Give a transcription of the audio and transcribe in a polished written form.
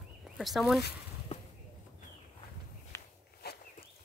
Or someone.